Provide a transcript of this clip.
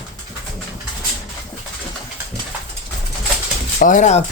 Oh, era.